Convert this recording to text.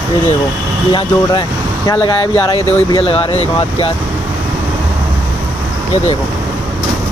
ये देखो ये यहाँ जोड़ रहा है, यहाँ लगाया भी जा रहा है। ये देखो ये भैया लगा रहे हैं, देखो हाथ के हाथ, ये देखो।